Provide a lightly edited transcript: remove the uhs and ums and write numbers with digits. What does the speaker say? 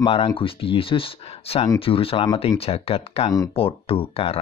Marang Gusti Yesus, Sang Juru Slamet ing jagat kang padha.